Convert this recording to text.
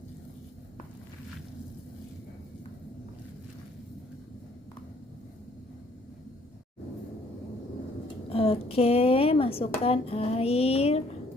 Oke, masukkan air.